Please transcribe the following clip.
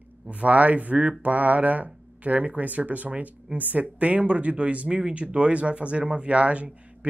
Vai vir para, quer me conhecer pessoalmente, em setembro de 2022, vai fazer uma viagem.